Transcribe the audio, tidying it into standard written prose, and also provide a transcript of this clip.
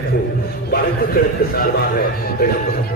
வடக்கு கிழக்கு சார்பாக இடம்பெறும்.